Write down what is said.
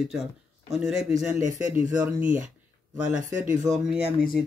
Étoiles. On aurait besoin des feuilles de vornia. Voilà, feuilles de vornia, mes